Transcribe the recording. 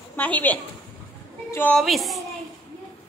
Mahiben, 24.